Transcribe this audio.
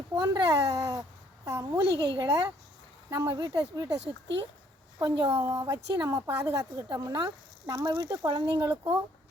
போன்ற மூலிகைகளை நம்ம வீட்டை சுற்றி கொஞ்சம் வச்சு நம்ம பாதுகாத்துக்கிட்டோம்னா நம்ம வீட்டு குழந்தைங்களுக்கும்.